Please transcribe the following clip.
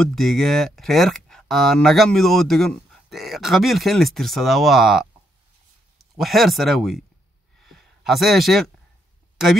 Dega reer aan naga mid oo degan qabiilka in laistirsadaa waa xeer saraa weeye. Hase yeeshee.